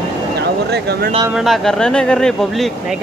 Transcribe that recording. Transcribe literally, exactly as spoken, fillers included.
क्या बोल रहे, कमेंट वमेंट कर रहे ना कर रहे पब्लिक? नहीं।